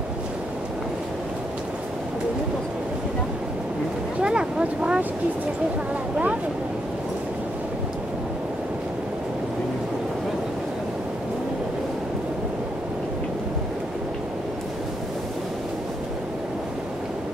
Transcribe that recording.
Tu vois la grosse branche qui se dirige vers là-bas?